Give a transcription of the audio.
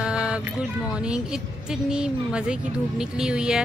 Good morning. इतनी मज़े की धूप निकली हुई है।